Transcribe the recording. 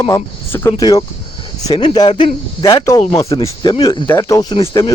Tamam, sıkıntı yok. Senin derdin dert olmasını istemiyor, dert olsun istemiyor.